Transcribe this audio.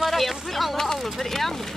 En for alle, alle for én.